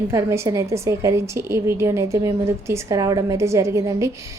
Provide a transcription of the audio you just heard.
Information అయితే సేకరించి ఈ వీడియోని అయితే మేము ముందుకు తీసుకురావడం అయితే జరిగిందండి.